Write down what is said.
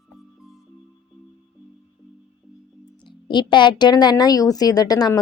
ഈ പാറ്റേൺ തന്നെ യൂസ് ചെയ്തിട്ട്.